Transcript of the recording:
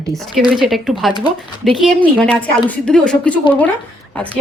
আজকে ভেবেছি এটা একটু ভাজবো, দেখি এমনি, মানে আজকে আলু সিদ্ধ দিয়ে ওসব কিছু করবো না আজকে।